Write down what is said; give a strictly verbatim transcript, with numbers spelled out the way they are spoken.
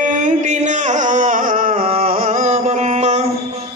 నింపినావమ్మ.